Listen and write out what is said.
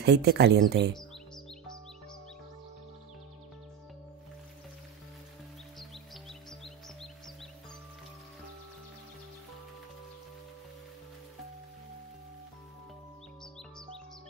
Aceite caliente.